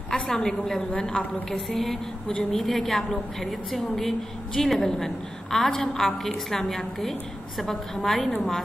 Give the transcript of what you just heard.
अस्सलाम वालेकुम लेवल 1, आप लोग कैसे हैं? मुझे उम्मीद है कि आप लोग खैरियत से होंगे। जी लेवल 1, आज हम आपके इस्लामियात के सबक हमारी नमाज।